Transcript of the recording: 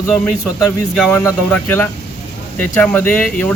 जवळ मी स्वतः 20 गावांना दौरा केला, त्याच्यामध्ये एवढं.